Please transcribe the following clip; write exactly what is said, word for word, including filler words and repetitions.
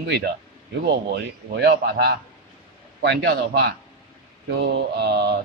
位的。如果我我要把它关掉的话，就呃。